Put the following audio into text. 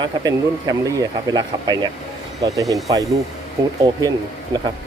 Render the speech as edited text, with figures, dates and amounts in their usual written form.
ถ้าเป็นรุ่น Camry ครับเวลาขับไปเนี่ย เราจะเห็นไฟรูป Hood Open นะครับ